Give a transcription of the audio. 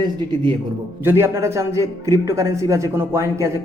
USDT দিয়ে করব। যদি আপনারা চান যে ক্রিপ্টোকারেন্সি বা যে কোনো কয়েনকে অ্যাজ এ